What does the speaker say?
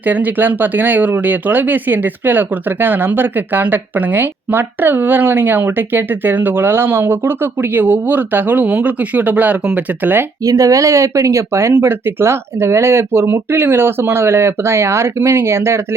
தெரிஞ்சுக்கலாம்னு பார்த்தீங்கன்னா, இவர்களுடைய தொலைபேசி எண் டிஸ்பிளேல கொடுத்துருக்கேன். அந்த நம்பருக்கு கான்டாக்ட் பண்ணுங்க. மற்ற விவரங்களை நீங்க அவங்கள்ட்ட கேட்டு தெரிந்து கொள்ளலாம். அவங்க கொடுக்கக்கூடிய ஒவ்வொரு தகவலும் உங்களுக்கு சூட்டபிளா இருக்கும் பட்சத்தில் இந்த வேலைவாய்ப்பை நீங்க பயன்படுத்திக்கலாம். இந்த வேலைவாய்ப்பு ஒரு முற்றிலும் இலவசமான வேலைவாய்ப்பு தான். யாருக்குமே நீங்க எந்த இடத்துல